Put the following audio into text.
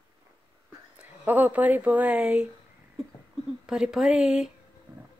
Oh, potty boy. Potty potty.